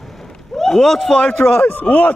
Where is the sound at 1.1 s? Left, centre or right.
Left.